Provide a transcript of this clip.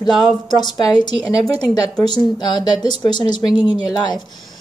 love, prosperity, and everything that this person is bringing in your life.